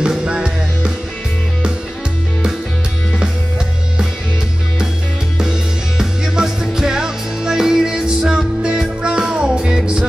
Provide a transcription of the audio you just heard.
The math. You must have calculated something wrong.